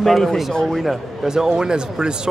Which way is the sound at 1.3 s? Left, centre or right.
Centre.